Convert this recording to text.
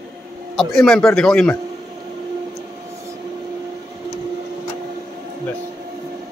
अब इम एम्पेयर दिखाओ, इम। बस।